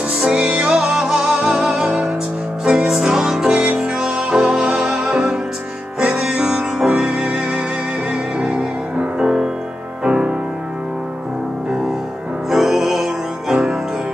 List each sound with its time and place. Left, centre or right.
0.2 s music: centre
12.4 s music: centre